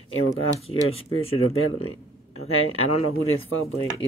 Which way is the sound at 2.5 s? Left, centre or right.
Left.